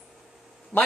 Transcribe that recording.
My